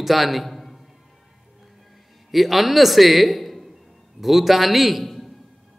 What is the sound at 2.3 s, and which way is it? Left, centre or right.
A man's voice, centre.